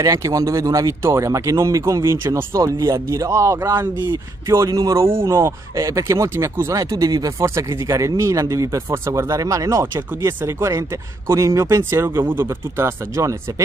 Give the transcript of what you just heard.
Anche quando vedo una vittoria ma che non mi convince, non sto lì a dire oh grandi Pioli numero uno, perché molti mi accusano, tu devi per forza criticare il Milan, devi per forza guardare male. No, cerco di essere coerente con il mio pensiero che ho avuto per tutta la stagione. Se